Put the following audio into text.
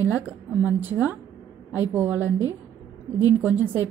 ఇలా మంచిగా అయిపోవాలండి. దీన్ని కొంచెం సేపు.